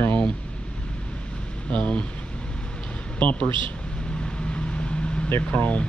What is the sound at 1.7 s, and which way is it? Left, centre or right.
Speech, left.